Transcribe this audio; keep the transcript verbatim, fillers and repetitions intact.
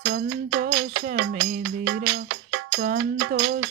సంతోషమేదిరా సంతోష.